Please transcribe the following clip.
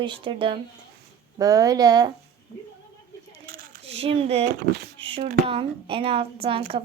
Yapıştırdım. Böyle. Şimdi şuradan en alttan.